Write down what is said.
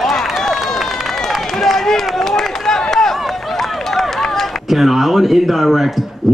Good idea, boy. Kent Island, indirect.